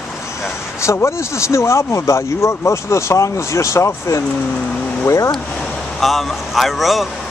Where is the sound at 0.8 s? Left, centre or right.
Left.